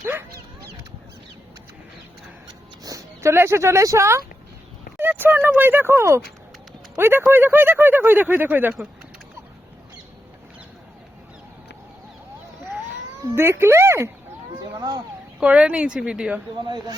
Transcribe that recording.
চলে এসো, চলে এসো। যাচ্ছে অর্ণব, ওই দেখো, ওই দেখো, ওই দেখো, ওই দেখো, ওই দেখো, ওই দেখো, ওই দেখো, ওই দেখো, দেখলে? করে নিয়েছি ভিডিও।